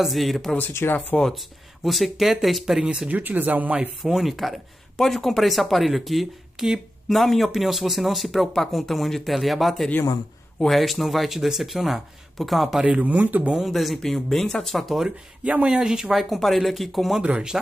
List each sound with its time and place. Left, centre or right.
0.0 s speech: centre
0.8 s speech: left
1.9 s speech: centre
3.1 s speech: right
4.0 s speech: centre
12.8 s speech: right
13.6 s speech: centre
15.4 s speech: right
15.7 s speech: centre
17.2 s speech: right